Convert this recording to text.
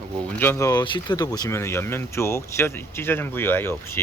그리고 운전석 시트도 보시면 옆면 쪽 찢어진 부위 아예 없이.